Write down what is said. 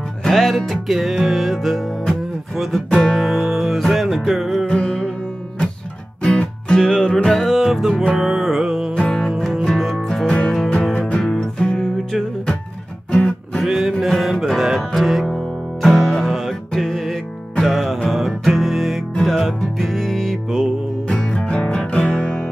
I had it together for the boys and the girls, children of the world, look for the future. Remember that tick tock, tick tock, tick tock, people.